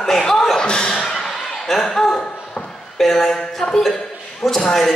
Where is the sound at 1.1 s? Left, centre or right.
Centre.